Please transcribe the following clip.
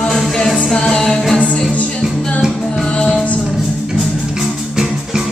Gets my message in the bottle.